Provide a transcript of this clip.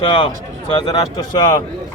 6800।